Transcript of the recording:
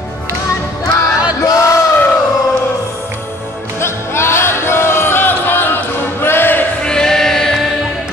God knows. God knows I want to break free.